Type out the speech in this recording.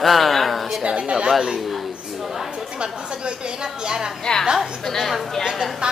Nah, sekali lagi nggak balik. Iya. Seperti markisa juga itu enak, Tiara. Ya, toh, itu benar, memang dia kental.